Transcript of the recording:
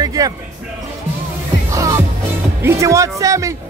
Again. Itaewon Sammy.